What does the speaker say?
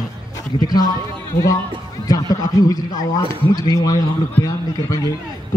देखना होगा जब तक आखिरी हुई का आवाज गूंज नहीं हुआ है हम लोग बयान नहीं कर पाएंगे।